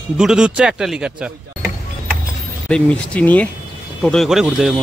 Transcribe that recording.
দুটো দুধ চা, একটা লিকার চা। এই মিষ্টি নিয়ে টোটোয় করে ঘুরতে যাবে।